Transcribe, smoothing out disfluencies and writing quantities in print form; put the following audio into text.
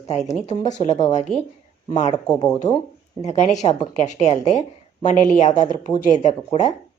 ಇದ್ದೀನಿ. ತುಂಬ ಸುಲಭವಾಗಿ ಮಾಡ್ಕೋಬೋದು. ಗಣೇಶ ಹಬ್ಬಕ್ಕೆ ಅಷ್ಟೇ ಅಲ್ಲದೆ ಮನೆಯಲ್ಲಿ ಯಾವುದಾದ್ರೂ ಪೂಜೆ ಇದ್ದಾಗ ಕೂಡ.